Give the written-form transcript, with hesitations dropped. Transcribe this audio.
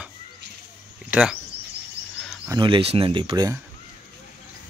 ఇట్రా. అను లేచిందండి ఇప్పుడే.